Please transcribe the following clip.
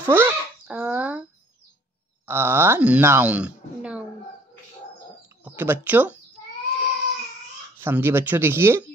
A noun. Okay बच्चों, समझिए बच्चों, देखिए।